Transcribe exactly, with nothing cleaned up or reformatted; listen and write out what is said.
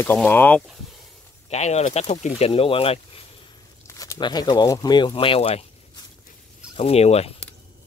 Còn một cái nữa là kết thúc chương trình luôn bạn ơi. Mà thấy có bộ miêu meo rồi, không nhiều rồi.